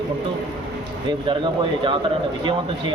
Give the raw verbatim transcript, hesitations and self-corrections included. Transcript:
రేపు జరగబోయే జాతరను విజయవంతం చేయాలి.